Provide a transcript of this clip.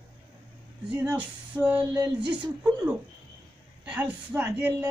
زينة الجسم كله، بحال الصداع ديال.